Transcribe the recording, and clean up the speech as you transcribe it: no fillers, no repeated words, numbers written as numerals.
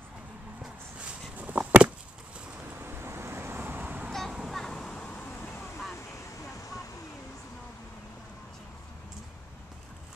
Probably even worse. Yeah, Poppy is an old man that I watch after him.